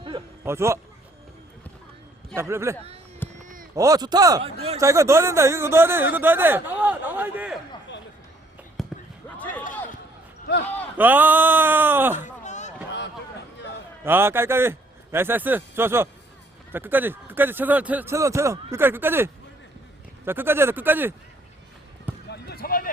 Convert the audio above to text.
어, 좋아. 자, 플레이, 플레이. 어, 좋다. 자, 이거 넣어야 된다. 이거 넣어야 돼. 이거 넣어야 돼. 나와, 나와야 돼. 그렇지. 아, 아, 깔깔이. 나이스, 나이스. 좋아, 좋아. 자, 끝까지, 끝까지, 최선, 최선, 최선. 끝까지, 끝까지. 자, 끝까지 해야 돼, 끝까지. 야, 이거 잡아야 돼.